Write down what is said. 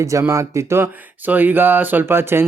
ಜಮಾ ಆಗ್ತಿತ್ತು. ಸೊ ಈಗ ಸ್ವಲ್ಪ ಚೇಂಜ್.